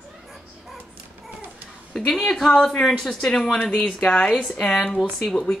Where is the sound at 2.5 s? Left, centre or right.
Left.